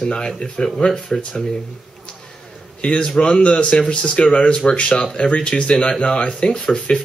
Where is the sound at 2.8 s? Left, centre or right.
Left.